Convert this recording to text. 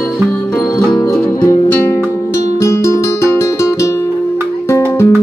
(no speech)